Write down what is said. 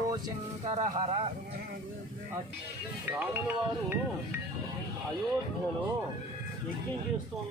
శంకర హర. రాముల వారు అయోధ్యలో యజ్ఞం చేస్తూ.